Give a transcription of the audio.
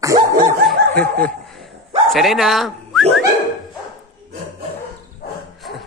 Serena.